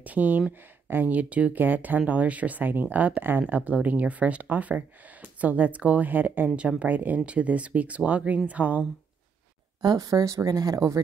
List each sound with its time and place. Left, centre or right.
0.0 s speech: right
9.8 s speech: right